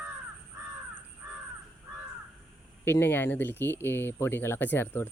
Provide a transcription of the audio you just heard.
പിന്നെ ഞാനിതിലേക്ക് പൊടികളൊക്കെ ചേർത്ത് കൊടുത്തു.